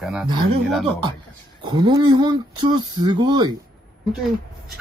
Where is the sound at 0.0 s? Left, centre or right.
Centre.